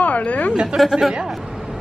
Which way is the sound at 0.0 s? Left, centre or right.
Left.